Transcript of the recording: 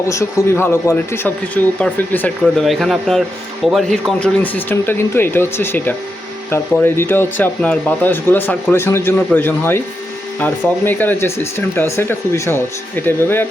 অবশ্য খুবই ভালো কোয়ালিটি, সব কিছু পারফেক্টলি সেট করে দেওয়া। এখানে আপনার ওভারহিট কন্ট্রোলিং সিস্টেমটা কিন্তু এটা হচ্ছে সেটা। তারপরে এই দুইটা হচ্ছে আপনার বাতাসগুলো সার্কুলেশনের জন্য প্রয়োজন হয়। আর ফগ মেকারের যে সিস্টেমটা আছে এটা খুবই সহজ, এটা এভাবে।